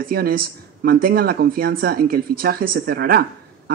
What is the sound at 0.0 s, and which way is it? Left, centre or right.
Speech, right.